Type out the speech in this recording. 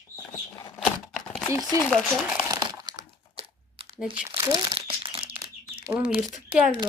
İlk siz bakın. Ne çıktı? Oğlum yırtık geldi.